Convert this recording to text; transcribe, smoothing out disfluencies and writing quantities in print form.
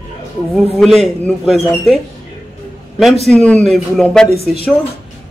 Vous voulez nous présenter, même si nous ne voulons pas de ces choses.